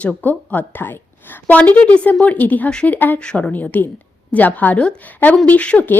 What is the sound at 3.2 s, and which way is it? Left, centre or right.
A woman's voice, centre.